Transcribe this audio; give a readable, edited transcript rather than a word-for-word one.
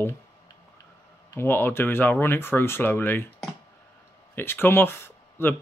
And what I'll do is I'll run it through slowly. It's come off the